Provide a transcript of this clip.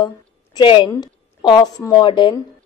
Trend of modern.